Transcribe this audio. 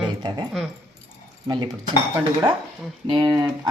అవుతుంది. మళ్ళీ ఇప్పుడు చింతపండు కూడా నేను.